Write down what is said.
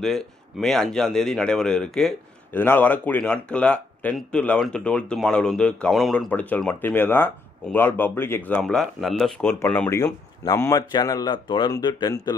மே 5ஆம் தேதி நடைபெற இருக்குது. இதனால் வரக்கூடிய நாட்களில் 10th, 11th, 12th மாணவர்கள் வந்து கவனமுடன் படித்தால் மட்டுமே தான் உங்களால் பப்ளிக் எக்ஸாமில் நல்ல ஸ்கோர் பண்ண முடியும். நம்ம சேனலில் தொடர்ந்து 10th,